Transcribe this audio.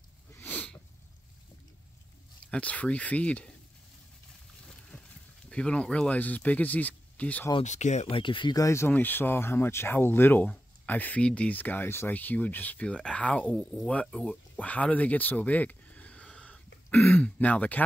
That's free feed. People don't realize as big as these hogs get, like if you guys only saw how little I feed these guys, like you would just be like, how do they get so big? Now the cow.